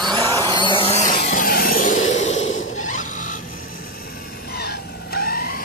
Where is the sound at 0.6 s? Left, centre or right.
Centre.